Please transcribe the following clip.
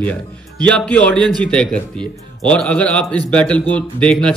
लिया है, ये आपकी ऑडियंस ही तय करती है। और अगर आप इस बैटल को देखना